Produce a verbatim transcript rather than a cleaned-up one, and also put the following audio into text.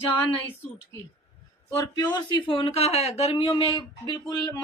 जान है इस सूट की। और प्योर शिफॉन का है, गर्मियों में बिल्कुल।